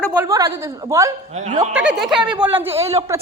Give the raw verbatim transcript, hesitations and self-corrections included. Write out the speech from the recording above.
বলবো রাজু বল, লোকটাকে দেখে আমি বললাম যে এই লোকটা।